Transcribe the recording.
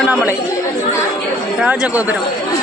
திருவண்ணாமலை ராஜகோபுரம்.